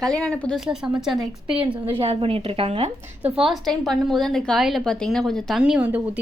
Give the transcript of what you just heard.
கல்யாணம் புதுசில் சமைச்ச அந்த எக்ஸ்பீரியன்ஸ் வந்து ஷேர் பண்ணிகிட்டு இருக்காங்க. So first time பண்ணும்போது அந்த காயில் பார்த்தீங்கன்னா கொஞ்சம் தண்ணி வந்து ஊற்றி.